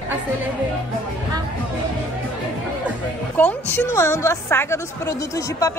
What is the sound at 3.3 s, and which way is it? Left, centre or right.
A woman's voice, centre.